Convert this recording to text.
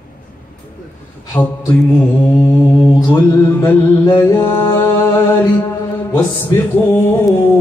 حطموا ظلم الليالي واسبقوا.